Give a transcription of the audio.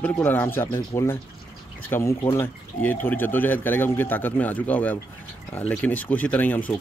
बिल्कुल आराम से आपने खोलना है, इसका मुंह खोलना है। ये थोड़ी जद्दोजहद करेगा क्योंकि ताकत में आ चुका हुआ है अब, लेकिन इसको इसी तरह ही हम सोक।